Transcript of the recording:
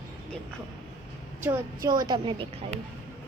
દેખો, જો જો, તમને દેખાયું.